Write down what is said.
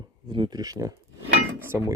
Внутрішня самої.